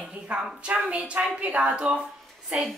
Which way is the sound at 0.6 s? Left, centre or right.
Right.